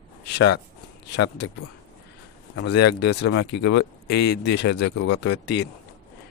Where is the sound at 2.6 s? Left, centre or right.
Left.